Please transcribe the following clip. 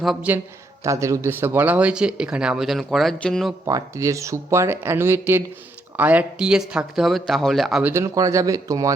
ভাবছেন, তাদের উদ্দেশ্যে বলা হয়েছে, এখানে আবেদন করার জন্য প্রার্থীদের সুপার অ্যানুয়েটেড আইআরটিএস থাকতে হবে, তাহলে আবেদন করা যাবে।